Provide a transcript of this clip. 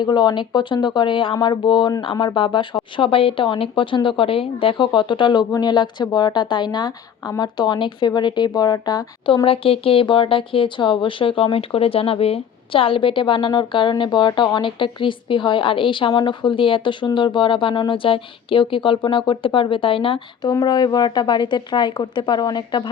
এগুলো অনেক পছন্দ করে। আমার বোন, আমার বাবা সবাই এটা অনেক পছন্দ করে। দেখো কতটা লোভনীয় লাগছে বড়াটা, তাই না? আমার তো অনেক ফেভারিট এই বড়াটা। তোমরা কে কে এই বড়াটা খেয়েছো অবশ্যই কমেন্ট করে জানাবে। চাল বেটে বানানোর কারণে বড়াটা অনেকটা ক্রিস্পি হয়, আর এই সামান্য ফুল দিয়ে এত সুন্দর বড়া বানানো যায় কেউ কি কল্পনা করতে পারবে, তাই না? তোমরাও এই বড়াটা বাড়িতে ট্রাই করতে পারো, অনেকটা।